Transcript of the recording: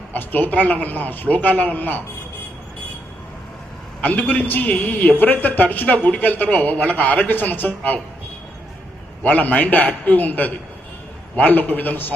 ఆ స్తోత్రాల వలన, ఆ శ్లోకాల వలన. అందుగురించి ఎవరైతే తరచుగా గుడికి వెళ్తారో వాళ్ళకి ఆరోగ్య సమస్యలు రావు, వాళ్ళ మైండ్ యాక్టివ్గా ఉంటుంది, వాళ్ళు ఒక విధంగా.